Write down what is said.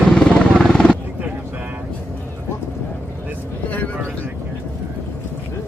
I think they're back. This.